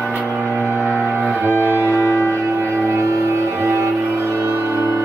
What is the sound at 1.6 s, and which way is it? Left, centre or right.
Music, right.